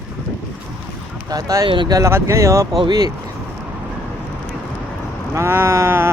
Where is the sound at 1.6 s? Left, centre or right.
Right.